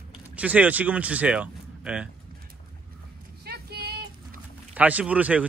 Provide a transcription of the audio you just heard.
주세요. 지금은 주세요. 예. 슈키. 다시 부르세요.